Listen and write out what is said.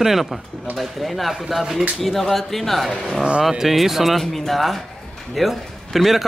Treina, pá. Nós vai treinar, quando abrir aqui, nós vai treinar. Ah, tem isso, né? Terminar, entendeu? Primeira.